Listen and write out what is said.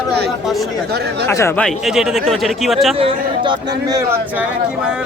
আচ্ছা ভাই, এই যে এটা দেখতে পাচ্ছি, এটা কি বাচ্চা? এটা আপনার মেয়ে বাচ্চা, একই মায়ের।